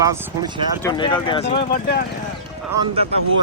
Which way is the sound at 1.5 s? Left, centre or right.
Left.